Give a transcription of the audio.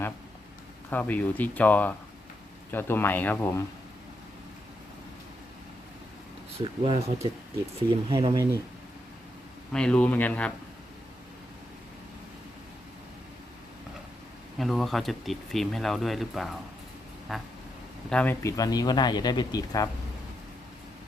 ครับ เข้าไปอยู่ที่จอตัวใหม่ครับผม รู้สึกว่าเขาจะติดฟิล์มให้เราไหมนี่ ไม่รู้เหมือนกันครับ ไม่รู้ว่าเขาจะติดฟิล์มให้เราด้วยหรือเปล่านะ ถ้าไม่ปิดวันนี้ก็น่าจะได้ไปติดครับ